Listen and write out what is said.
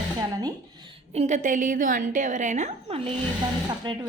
చేయాలని. ఇంకా తెలీదు అంటే ఎవరైనా మళ్ళీ దాన్ని సపరేట్.